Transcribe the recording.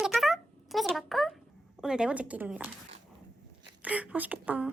타서 기내식을 먹고 오늘 네 번째 끼니입니다. 맛있겠다.